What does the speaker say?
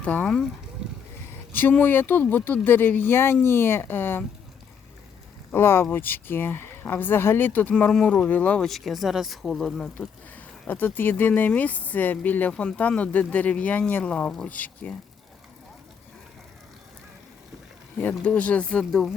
Фонтан. Чому я тут? Бо тут дерев'яні лавочки. А взагалі тут мармурові лавочки, а зараз холодно тут. А тут єдине місце біля фонтану, де дерев'яні лавочки. Я дуже задоволена.